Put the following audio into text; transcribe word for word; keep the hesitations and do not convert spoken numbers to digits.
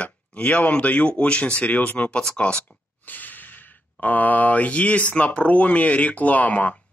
Я вам даю очень серьезную подсказку. Есть на проме реклама.